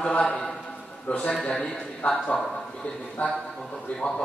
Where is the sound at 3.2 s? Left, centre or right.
Left.